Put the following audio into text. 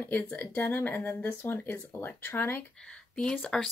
Is denim, and then this one is electronic. These are